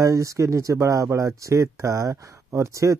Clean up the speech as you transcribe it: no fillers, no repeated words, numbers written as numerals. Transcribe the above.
इसके नीचे बड़ा बड़ा छेद था और छेद।